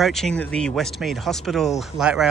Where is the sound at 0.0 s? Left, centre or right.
Centre.